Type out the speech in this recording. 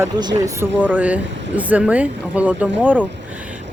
Дуже суворої зими, голодомору.